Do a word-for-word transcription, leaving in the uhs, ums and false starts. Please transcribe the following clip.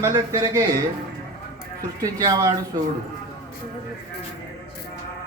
మళ్ళీ తిరిగి సృష్టించేవాడు శివుడు.